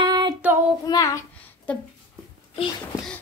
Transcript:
Dog Mad. The.